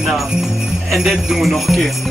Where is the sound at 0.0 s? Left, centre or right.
Centre.